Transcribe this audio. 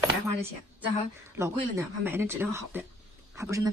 白花这钱，这还老贵了呢，还买那质量好的，还不是那。